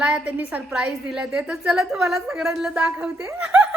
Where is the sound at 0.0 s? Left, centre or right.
Centre.